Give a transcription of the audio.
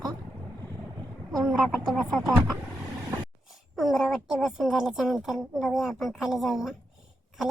उंबरापट्टी बसवतो आता. उंबरापट्टी बसून झाल्याच्या नंतर बघूया आपण, खाली जाऊया. खाली.